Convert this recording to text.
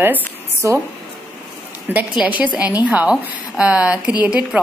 So that clashes anyhow created.